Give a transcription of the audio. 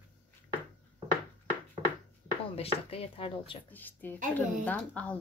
15 dakika yeterli olacak. İşte fırından aldım.